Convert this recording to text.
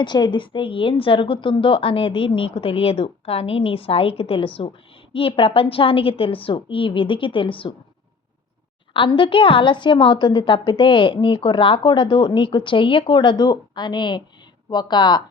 ఛేదిస్తే ఏం జరుగుతుందో అనేది నీకు తెలియదు, కానీ నీ సాయికి తెలుసు, ఈ ప్రపంచానికి తెలుసు, ఈ విధికి తెలుసు. అందుకే ఆలస్యం అవుతుంది తప్పితే నీకు రాకూడదు, నీకు చెయ్యకూడదు అనే ఒక.